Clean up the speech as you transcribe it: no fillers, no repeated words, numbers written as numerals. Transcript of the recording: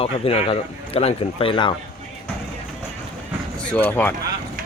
ครับพี่น้องครับกำลังขึ้นไฟลาว สัวหอด